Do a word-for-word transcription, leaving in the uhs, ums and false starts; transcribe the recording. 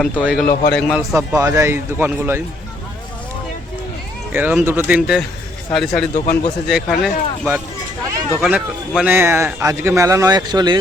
তো এগুলো হরেক মাল সব পাওয়া যায় এই দোকানগুলোয়। এরকম দুটো তিনটে সারি সারি দোকান বসেছে এখানে, বাট দোকানে মানে আজকে মেলা নয় অ্যাকচুয়ালি।